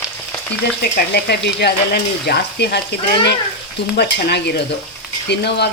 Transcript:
ಇದಷ್ಟೇ ಕಡಲೆಕಾಯಿ ಬೀಜ ಅದೆಲ್ಲ ನೀವು ಜಾಸ್ತಿ ಹಾಕಿದ್ರೇ ತುಂಬ ಚೆನ್ನಾಗಿರೋದು ತಿನ್ನೋವಾಗ.